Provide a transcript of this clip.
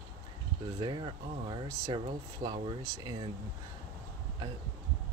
There are several flowers and